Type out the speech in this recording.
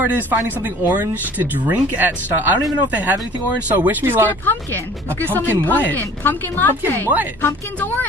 It is finding something orange to drink at Starbucks. I don't even know if they have anything orange, so wish me luck. Just get a pumpkin. A pumpkin what? Pumpkin. Pumpkin latte. Pumpkin what? Pumpkin's orange.